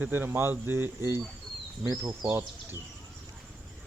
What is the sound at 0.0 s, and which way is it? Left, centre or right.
Speech, right.